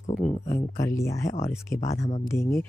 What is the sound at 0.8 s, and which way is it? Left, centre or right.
Speech, centre.